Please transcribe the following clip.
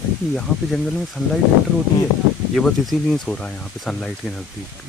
यहाँ पे जंगल में सनलाइट एंटर होती है, ये बस इसीलिए सो रहा है यहाँ पे सनलाइट के नज़दीक।